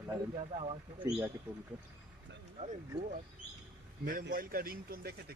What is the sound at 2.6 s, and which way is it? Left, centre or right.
A man's voice, right.